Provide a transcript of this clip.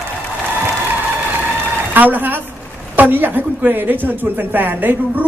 เอาละฮะ ตอนนี้อยากให้คุณเกรย์ได้เชิญชวนแฟนๆ ได้ร่